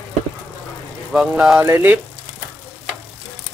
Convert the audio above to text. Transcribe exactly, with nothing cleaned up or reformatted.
Vâng, là lên líp.